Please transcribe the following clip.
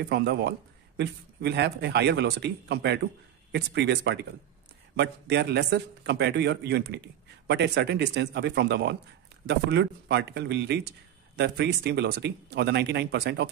From the wall will have a higher velocity compared to its previous particle, but they are lesser compared to your U infinity. But at certain distance away from the wall, the fluid particle will reach the free stream velocity or the 99% of